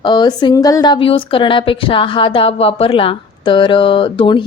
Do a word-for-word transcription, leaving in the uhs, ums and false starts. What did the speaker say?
Single दाब use करण्यापेक्षा हा दाब वापरला तर दोन्ही.